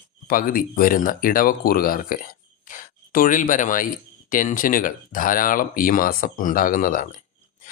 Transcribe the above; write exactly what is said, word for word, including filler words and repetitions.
പകുതി വരുന്ന ഇടവക്കൂറുകാർക്ക് തൊഴിൽപരമായി ടെൻഷനുകൾ ധാരാളം ഈ മാസം ഉണ്ടാകുന്നതാണ്.